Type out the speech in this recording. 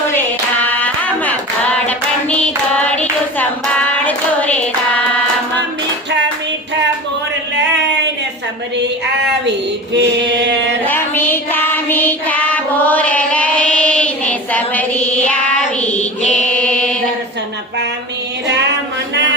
રે રામ, ઘડપણની ઘડીઓ સંભાળજો રે રામ. મીઠા મીઠા બોર લઈને શબરી આવી ઘેર. મીઠા મીઠા બોર લઈને શબરી આવી ઘેર. દર્શન પામી રામના.